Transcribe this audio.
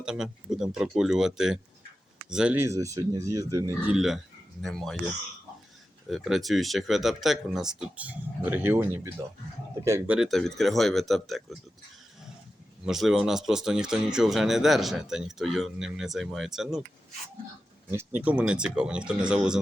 Будемо проколювати залізо. Сьогодні з'їздив, неділя, немає працюючих ветаптек. У нас тут в регіоні біда. Таке як бери та відкривай ветаптеку тут. Можливо, у нас просто ніхто нічого вже не держить, та ніхто ним не займається. Ну, нікому не цікаво, ніхто не завозить.